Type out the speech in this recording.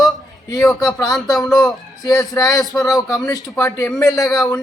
ఈ యొక్క ప్రాంతంలో CS Rajeswara Rao communist party ఎమ్మెల్యేగా ఉండి.